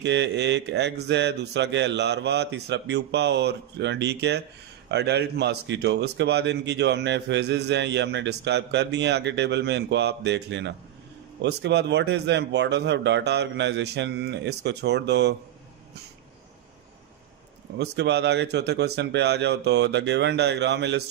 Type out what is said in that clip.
के एक एग्स है, दूसरा क्या है लार्वा, तीसरा प्यूपा और डी के एडल्ट मॉस्किटो। उसके बाद इनकी जो हमने फेजेस हैं ये हमने डिस्क्राइब कर दिए हैं आगे टेबल में, इनको आप देख लेना। उसके बाद what is the importance of data organization, इसको छोड़ दो। उसके बाद आगे चौथे क्वेश्चन पे आ जाओ तो the given diagram.